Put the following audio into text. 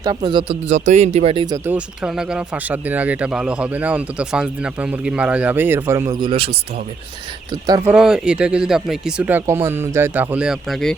তো আপনার যতই অ্যান্টিবায়োটিক যতই ওষুধ খাওয়া না কেন 5-7 দিনের আগে এটা ভালো হবে না, অন্তত 5 দিন আপনার মুরগি মারা যাবে, এরপরে মুরগিগুলো সুস্থ হবে। তো তারপরেও এটাকে যদি আপনি কিছুটা কমানো যায় তাহলে আপনাকে।